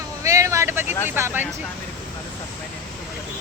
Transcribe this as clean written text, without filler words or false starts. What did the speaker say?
वेळ वाट बघितली बाबांची. अमेरिकेतून आलो 7 महिन्यांनी तुम्हाला.